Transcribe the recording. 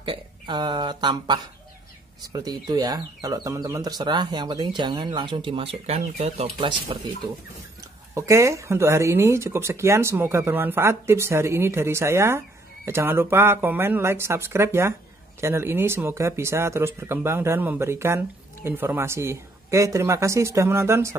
Pakai tampah seperti itu ya. Kalau teman-teman terserah, yang penting jangan langsung dimasukkan ke toples seperti itu. Oke, untuk hari ini cukup sekian. Semoga bermanfaat tips hari ini dari saya. Jangan lupa komen, like, subscribe ya. Channel ini semoga bisa terus berkembang dan memberikan informasi. Oke, terima kasih sudah menonton.